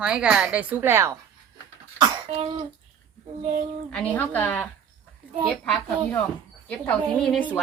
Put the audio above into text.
หอยก็ได้สุกแล้ว อันนี้เขาก็ เก็บผักค่ะพี่น้อง เก็บเท่าที่มีในสวน